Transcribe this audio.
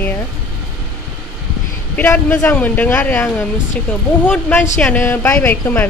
बिराद मोजां मोनदों आरो आङो मुस्रिखौ। बहुद मानसियानो बायबाय खोमा।